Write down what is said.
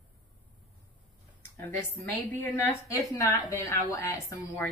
Now this may be enough. If not, then I will add some more